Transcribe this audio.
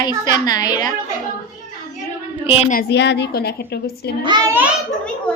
আহিছে নাইৰা। এই নাজিয়া আজি কলাক্ষেত্ৰ গৈছিলে মানে।